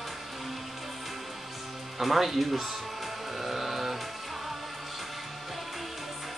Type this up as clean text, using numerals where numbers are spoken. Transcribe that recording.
I might use.